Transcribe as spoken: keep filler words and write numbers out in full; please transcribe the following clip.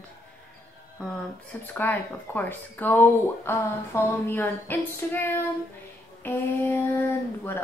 Um, subscribe, of course. Go uh, follow me on Instagram and what else?